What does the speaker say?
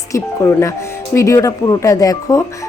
Skip করো না, ভিডিওটা পুরোটা দেখো।